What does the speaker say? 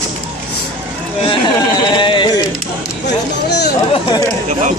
Bye. Gambar mana? Gambar.